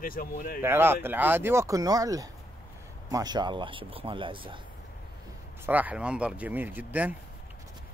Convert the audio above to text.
العراق العادي، واكو النوع ما شاء الله. شوف اخوان الأعزاء، صراحة المنظر جميل جدا.